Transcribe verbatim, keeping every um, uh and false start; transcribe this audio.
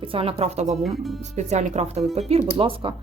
Спеціальна крафтова, бум- спеціальний крафтовий папір, будь ласка.